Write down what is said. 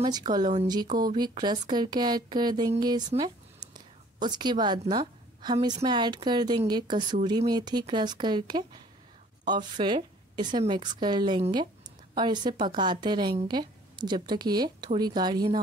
चम्मच कलौंजी को भी क्रश करके ऐड कर देंगे इसमें। उसके बाद ना हम इसमें ऐड कर देंगे कसूरी मेथी क्रश करके और फिर इसे मिक्स कर लेंगे और इसे पकाते रहेंगे जब तक ये थोड़ी गाढ़ी ना।